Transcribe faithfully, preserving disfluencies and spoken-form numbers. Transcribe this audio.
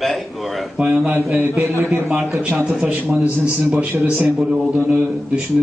Bag or a Bayanlar e, belirli bir marka çanta taşımanızın sizin başarı sembolü olduğunu düşünür.